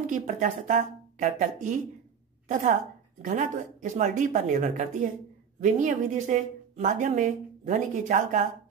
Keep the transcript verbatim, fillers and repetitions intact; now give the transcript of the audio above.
की प्रत्यास्थता capital E तथा घनत्व स्मॉल डी पर निर्भर करती है। विमीय विधि से माध्यम में ध्वनि की चाल का।